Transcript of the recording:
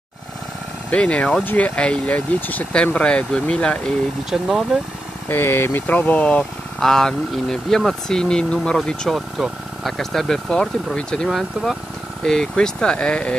Bene, oggi è il 10 settembre 2019 e mi trovo in via Mazzini numero 18 a Castel Belforte, in provincia di Mantova, e questa è